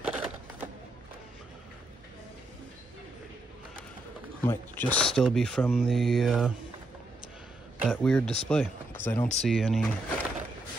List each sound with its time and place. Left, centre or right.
0.0 s a sound: centre
4.5 s speech: centre
7.8 s speech: centre